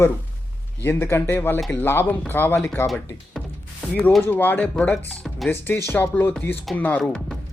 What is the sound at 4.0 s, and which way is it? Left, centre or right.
Speech, centre.